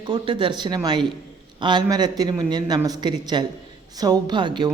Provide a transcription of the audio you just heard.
കിഴക്കോട്ട് ദർശനമായി ആൽമരത്തിന് മുന്നിൽ നമസ്കരിച്ചാൽ സൗഭാഗ്യവും.